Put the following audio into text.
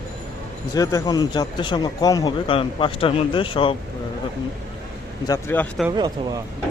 যেহেতু এখন যাত্রীর সংখ্যা কম হবে, কারণ 5টার মধ্যে সব যাত্রী আসতে হবে অথবা।